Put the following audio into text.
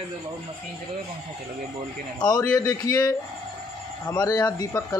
बहुत मशीन चलो, पंखा चलो, बोल के ना। और ये देखिए हमारे यहाँ दीपक।